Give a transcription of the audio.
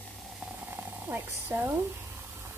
Like so.